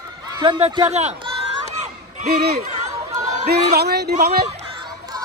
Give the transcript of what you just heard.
Chuyền về chuyền nha. Đi đi. Đi bóng đi, đi bóng đi.